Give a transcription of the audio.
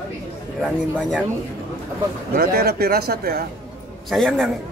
Bilangin banyak. Berarti ada firasat ya? Saya nggak.